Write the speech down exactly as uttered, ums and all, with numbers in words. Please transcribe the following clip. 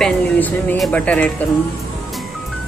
Pan ली, इसमें मैं ये बटर ऐड करूँगी।